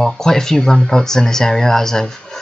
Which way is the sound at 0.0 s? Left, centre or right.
Centre.